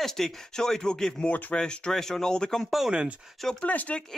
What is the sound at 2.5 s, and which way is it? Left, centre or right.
Speech, centre.